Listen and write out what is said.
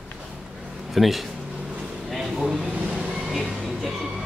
Finish. And go give injection.